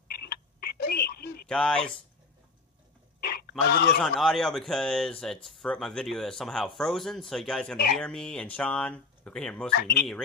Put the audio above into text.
Guys, my video's on audio because my video is somehow frozen, so you guys are gonna hear me and Sean. You can hear mostly me.